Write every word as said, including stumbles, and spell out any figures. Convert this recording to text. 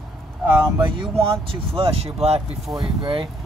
Um, but you want to flush your black before your gray.